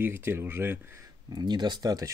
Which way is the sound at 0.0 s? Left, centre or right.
Right.